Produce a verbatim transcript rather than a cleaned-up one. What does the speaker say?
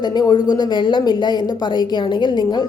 തന്നെ ഒഴുകുന്ന വെള്ളമില്ല എന്ന് പറയുകയാണെങ്കിൽ നിങ്ങൾ.